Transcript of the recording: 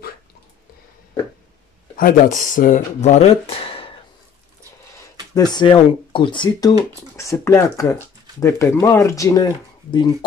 Haideți să vă arăt. Deci se ia un cuțitul, se pleacă de pe margine, din